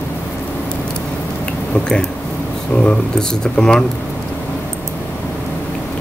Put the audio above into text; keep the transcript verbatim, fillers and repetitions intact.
Okay, so this is the command.